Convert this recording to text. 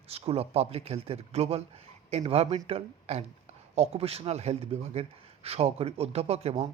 School of public হেলথের global environmental and occupational health বিভাগের সহকারী অধ্যাপক এবং।